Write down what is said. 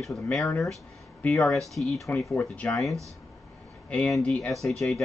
With the Mariners, BRSTE 24 with the Giants, ANDSHA-